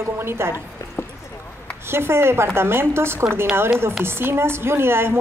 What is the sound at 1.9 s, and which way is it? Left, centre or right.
A woman's voice, right.